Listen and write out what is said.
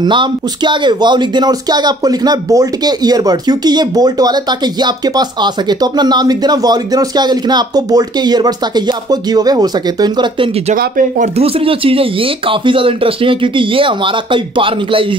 नाम, उसके आगे वाव लिख देना और उसके आगे आपको लिखना है बोल्ट के ईयरबड्स, क्योंकि ये बोल्ट वाले ताकि ये आपके पास आ सके। तो अपना नाम लिख देना, वाव लिख देना, उसके आगे लिखना है आपको बोल्ट के ईयरबड्स ताकि ये आपको गिव अवे हो सके। तो इनको रखते हैं इनकी जगह पे। और दूसरी जो चीज है ये काफी ज्यादा इंटरेस्टिंग है क्योंकि ये हमारा कई बार निकला है।